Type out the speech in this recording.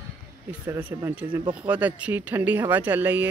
इस तरह से बंचेस हैं। बहुत अच्छी ठंडी हवा चल रही है।